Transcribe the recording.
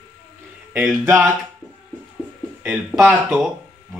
El duck, el pato.